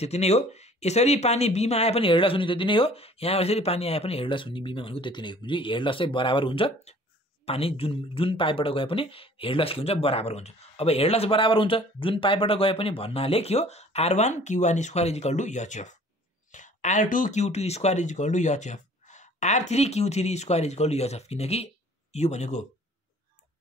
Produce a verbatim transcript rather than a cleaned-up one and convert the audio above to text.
त्यति नै हो। यसरी पानी बीमा आए पनि हेड लस हुने त्यति नै हो। यहाँ यसरी पानी आए पनि हेड लस हुने बीमा भनेको त्यति नै हो। बुझ्यो? हेड लस चाहिँ बराबर हुन्छ। पानी जुन जुन पाइपबाट गए पनि हेड लस के हुन्छ? बराबर हुन्छ। अब हेड लस बराबर हुन्छ जुन पाइपबाट गए पनि भन्नाले के हो? R one Q one square is equal to H F, R two Q two square is equal to H F, R three Q three square is equal to H F। किनकि यो भनेको।